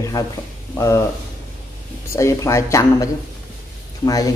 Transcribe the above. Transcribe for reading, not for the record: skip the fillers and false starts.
ហៅអឺស្អីផ្លែច័ន្ទហ្មងខ្មែរយើង។